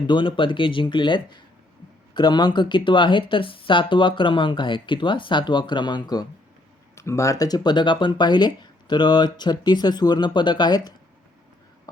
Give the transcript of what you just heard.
दोन पदके जिंकलेले आहेत. क्रमांक कितवा आहे? तर सातवा क्रमांक आहे. कितवा? सातवा क्रमांक. भारताचे पदक आपण पाहिले तर 36 सुवर्ण पदक आहेत.